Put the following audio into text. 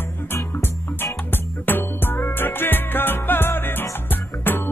To think about it.